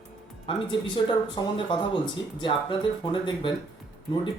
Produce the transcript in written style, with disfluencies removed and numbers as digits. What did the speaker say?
আমি যে বিষয়টার সম্বন্ধে কথা বলছি, যে আপনাদের ফোনে দেখবেন।